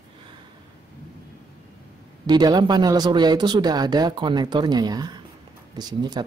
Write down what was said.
Di dalam panel surya itu sudah ada konektornya ya. Di sini.